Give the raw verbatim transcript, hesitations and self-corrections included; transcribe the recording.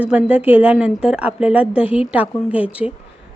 बंद केल्यानंतर आपल्याला दही टाकून घ्यायचे.